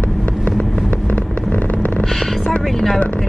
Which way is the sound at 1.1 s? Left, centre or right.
Left.